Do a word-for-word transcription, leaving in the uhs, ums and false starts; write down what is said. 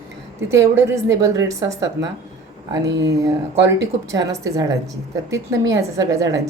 तिथे एवढे reasonable rates असतात ना आणि क्वालिटी खूप छान असते झाडांची. तर तिथनं मी ह्या सगळ्या झाडांची.